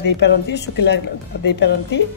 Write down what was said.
ଦେଇପାରନ୍ତି, ଶୁଖିଲା ଲଙ୍କା ଦେଇପାରନ୍ତି।